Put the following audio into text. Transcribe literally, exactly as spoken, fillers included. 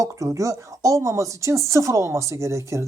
Yoktur diyor. Olmaması için sıfır olması gerekir.